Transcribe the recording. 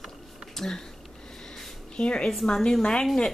Here is my new magnet.